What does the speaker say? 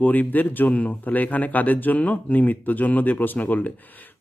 গরিবদের জন্য। তাহলে এখানে কাদের জন্য? নিমিত্ত, জন্য দিয়ে প্রশ্ন করলে।